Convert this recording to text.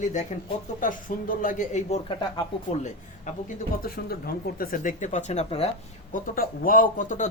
দেখেন কতটা সুন্দর লাগে এই বোরখাটা আপু পরলে। আপু কিন্তু কত সুন্দর ঢং করতেছে, দেখতে পাচ্ছেন আপনারা কতটা ওয়াও, কতটা।